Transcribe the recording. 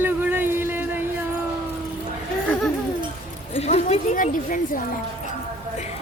కూడా ఇయ్యలేదయ్యా. డిఫరెన్స్.